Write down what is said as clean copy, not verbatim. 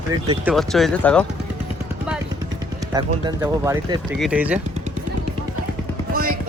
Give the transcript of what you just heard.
দেখতে পাচ্ছ এই যে তাকাও। এখন দেন যাবো বাড়িতে, টিকিট এই যে।